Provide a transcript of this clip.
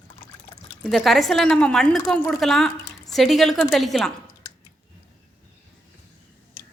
இந்த கரைசலை நம்ம மண்ணுக்கும் கொடுக்கலாம், செடிகளுக்கும் தெளிக்கலாம்.